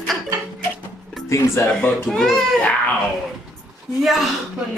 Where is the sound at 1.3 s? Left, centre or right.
Left.